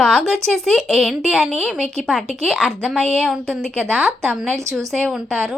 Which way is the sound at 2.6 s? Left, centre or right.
Left.